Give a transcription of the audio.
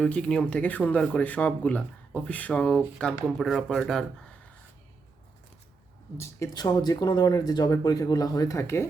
রৈখিক নিয়ম থেকে সুন্দর করে সবগুলা অফিস সহ, cum computer operator সহ যে কোনো ধরনের যে জবের পরীক্ষাগুলো হয়ে থাকে।